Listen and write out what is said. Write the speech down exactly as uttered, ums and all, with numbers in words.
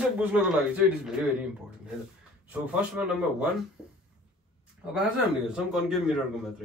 बुझ्नको लागि चाहिँ it is very very important है त। सो फर्स्टमा नम्बर वान, अब आज हामीले हेर्छौँ कन्केभ मिररको मात्रै।